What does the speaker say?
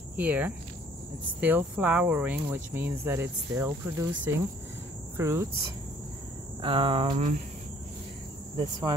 Here, it's still flowering, which means that it's still producing fruits. This one.